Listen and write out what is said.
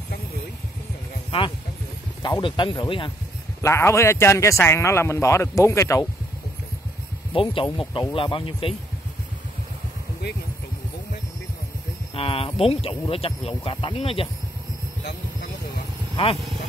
Tấn rưỡi, hả? Cẩu được tấn rưỡi hả? Là ở trên cái sàn nó là mình bỏ được 4 cây trụ. 4 trụ, một trụ là bao nhiêu ký? Không biết nữa, trụ 14 mét không biết bao nhiêu ký. À, 4 trụ đó chắc lụ cả tấn đó chứ. Tấn có thừa hả?